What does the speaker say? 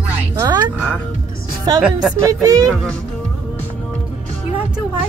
Huh? Sabi Smithy? You have to wipe.